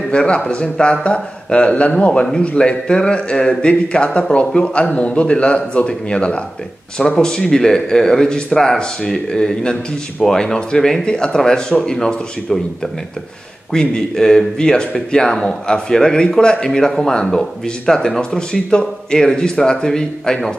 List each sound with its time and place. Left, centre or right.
0.1 s speech: left